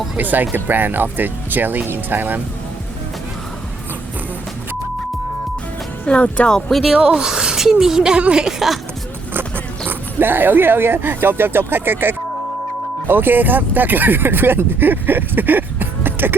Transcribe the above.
It's like the brand of the jelly in Thailand. เราจบวิดีโอที่นี้ได้ไหมคะ ได้โอเค โอเค จบจบจบ cut cut cut โอเคครับ ถ้าเกิดเพื่อนๆถ้าเกิด